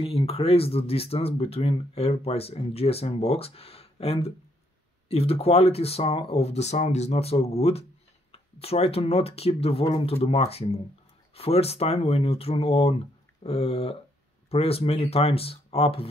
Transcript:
Increase the distance between EarPies and GSM box, and if the quality of the sound is not so good, try to not keep the volume to the maximum. First time when you turn on, press many times up